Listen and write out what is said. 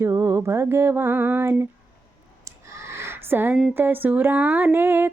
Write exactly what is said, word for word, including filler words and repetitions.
ભગવાન. સંત સુરાને.